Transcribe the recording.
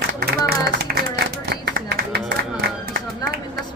Yung mga senior referees, sinabi sa mga bisor namin. Tapos